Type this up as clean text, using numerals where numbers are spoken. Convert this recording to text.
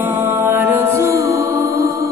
आरज़ू।